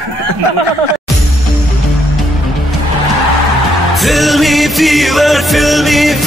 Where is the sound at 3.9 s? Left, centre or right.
Centre.